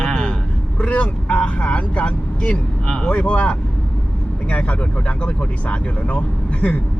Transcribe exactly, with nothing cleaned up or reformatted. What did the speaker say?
ก็คือเรื่องอาหารการกิน อ่า โอ้ยเพราะว่า เป็นไงข่าวด่วนข่าวดังก็เป็นคนอีสานอยู่แล้วเนาะ